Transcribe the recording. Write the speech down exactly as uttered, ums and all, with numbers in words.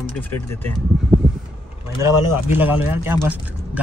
Company fit देते हैं। महिंद्रा वालों आप भी लगा लो यार, क्या मस्त।